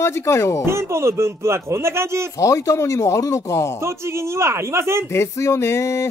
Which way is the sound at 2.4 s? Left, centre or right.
Left.